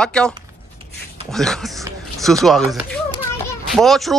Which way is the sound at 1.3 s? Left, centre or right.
Centre.